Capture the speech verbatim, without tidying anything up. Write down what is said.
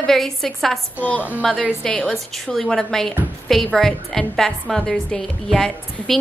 A very successful Mother's Day. It was truly one of my favorite and best Mother's Day yet. Being